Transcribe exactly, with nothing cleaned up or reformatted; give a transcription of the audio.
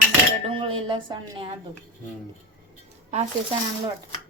આમાં છે ડુંગળી, લસણ ને આદુ. હમ. આ છે ચણાનો લોટ.